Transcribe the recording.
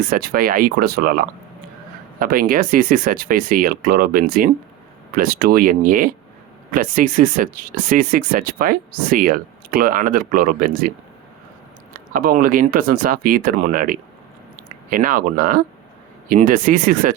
H5I கூட சொல்லலாம். அப்போ இங்கே C6H5Cl chlorobenzene plus 2Na plus C6H5Cl another chlorobenzene. அப்போ உங்களுக்கு இன் presence of ether முன்னாடி என்ன ஆகும்னா, இந்த C6H